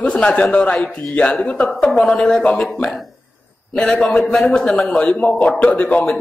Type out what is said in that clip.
Iku senajan ora ideal, iku tetep ana nilai komitmen. Nilai komitmen itu wis nyenengno, iku mau kodhok di komitmen.